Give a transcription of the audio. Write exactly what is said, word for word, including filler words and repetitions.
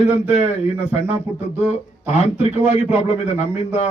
ಉಳಿದಂತೆ ಇನ್ನು ಸಣ್ಣ ಪುಟ್ಟದ್ದು ತಾಂತ್ರಿಕವಾಗಿ ಪ್ರಾಬ್ಲಮ್ ಇದೆ ನಮ್ಮಿಂದ.